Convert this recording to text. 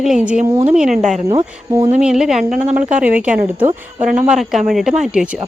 Clean ചെയ്യും. 3 മീനുണ്ടായിരുന്നു. 3 മീനിൽ രണ്ടെണ്ണം നമ്മൾ കറി വയ്ക്കാനെടുത്തു, ഒരെണ്ണം വറക്കാൻ വേണ്ടിയിട്ട് മാറ്റി വെച്ചു.